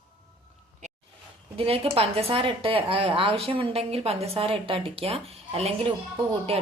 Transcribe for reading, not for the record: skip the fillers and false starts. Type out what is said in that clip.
ഇതിലേക്ക് പഞ്ചസാര ഇട്ട്, ആവശ്യമുണ്ടെങ്കിൽ പഞ്ചസാര ഇട്ട് അടിക്കുക, അല്ലെങ്കിൽ ഉപ്പ് കൂട്ടി.